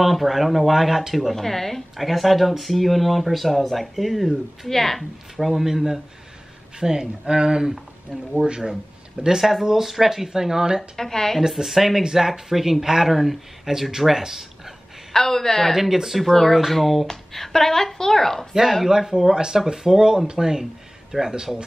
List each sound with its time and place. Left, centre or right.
0.0 s speech: centre
1.3 s speech: centre
5.5 s speech: centre
9.4 s speech: centre
10.8 s speech: centre
11.4 s speech: centre
15.1 s speech: centre
15.7 s speech: centre
16.2 s speech: centre
18.5 s speech: centre